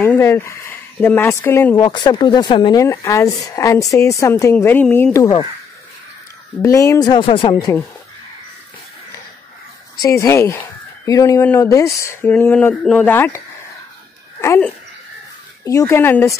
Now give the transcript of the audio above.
Where the masculine walks up to the feminine and says something very mean to her, blames her for something, says, hey, you don't even know this, you don't even know that. And you can understand.